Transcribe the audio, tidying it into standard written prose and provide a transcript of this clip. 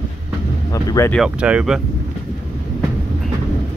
They'll be ready October.